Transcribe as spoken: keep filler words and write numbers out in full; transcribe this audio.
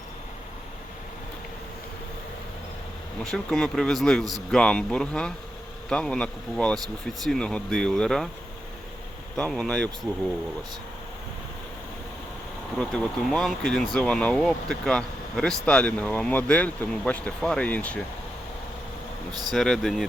Машинку ми привезли з Гамбурга. Там вона купувалась в офіційного дилера. Там вона і обслуговувалася. Противотуманки, лінзована оптика, рестайлінгова модель, тому, бачите, фари інші. Всередині.